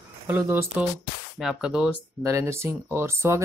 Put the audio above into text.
Hello दोस्तों, मैं आपका दोस्त नरेंद्र सिंह और स्वागत।